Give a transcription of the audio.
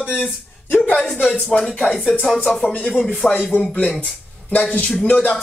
This, you guys know it's Monica. It's a thumbs up for me even before I even blinked. Like, you should know that.